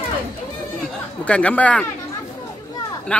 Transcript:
Bukan gambar. Nak.